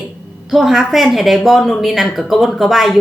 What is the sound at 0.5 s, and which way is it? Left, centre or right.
Speech, centre.